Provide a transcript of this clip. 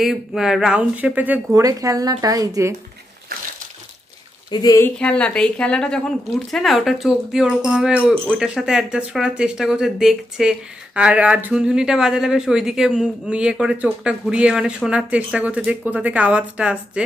এই রাউন্ড শেপে যে ঘোরে খেলনাটা, এই যে এই খেলনাটা যখন ঘুরছে না, ওটা চোখ দিয়ে ওরকমভাবে ওইটার সাথে অ্যাডজাস্ট করার চেষ্টা করছে, দেখছে। আর ঝুনঝুনিটা বাজালে বেশ ওইদিকে মুখ ইয়ে করে চোখটা ঘুরিয়ে মানে শোনার চেষ্টা করছে যে কোথা থেকে আওয়াজটা আসছে।